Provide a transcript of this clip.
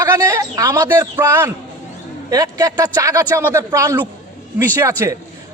বাগানে আমাদের প্রাণ, এক একটা চা গাছে আমাদের প্রাণ মিশে আছে।